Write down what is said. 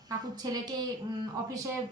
কাকুর ছেলেকে অফিসে।